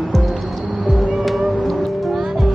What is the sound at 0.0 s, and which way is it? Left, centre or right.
Music, centre.